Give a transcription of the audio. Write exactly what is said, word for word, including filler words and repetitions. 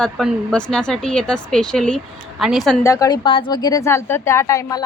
पण बसण्यासाठी येतात स्पेशली. आणि संध्याकाळी पाच वगैरे झालं तर त्या टायमाला.